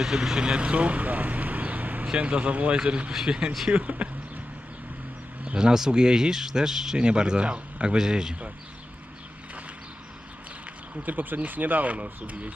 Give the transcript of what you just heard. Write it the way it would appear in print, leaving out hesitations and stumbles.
Żeby się nie psuł. Księdza zawołać, żeby poświęcił. Że na usługi jeździsz też, czy nie bardzo? Chciał. Jak będziesz jeździł? Tak. No ty poprzednio się nie dało na usługi jeździć.